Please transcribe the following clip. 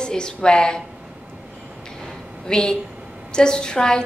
Is where we just try.